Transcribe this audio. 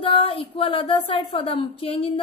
The equal other side for the change in the